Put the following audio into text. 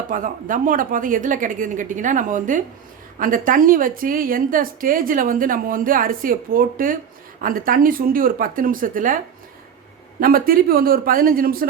பதம், தம்மோட பதம் எதில் கிடைக்குதுன்னு கேட்டிங்கன்னா, நம்ம வந்து அந்த தண்ணி வச்சு எந்த ஸ்டேஜில் வந்து நம்ம வந்து அரிசியை போட்டு அந்த தண்ணி சுண்டி ஒரு 10 நிமிஷத்தில் நம்ம திருப்பி வந்து ஒரு 15 நிமிஷம்.